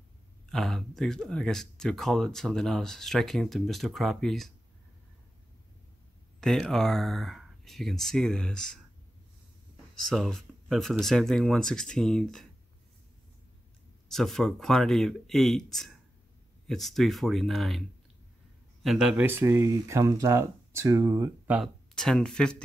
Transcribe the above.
I guess they call it something else, Striking to Mr. Crappies. They are, if you can see this, so, but for the same thing, 1/16. So for a quantity of 8, it's $3.49. And that basically comes out to about $10.50.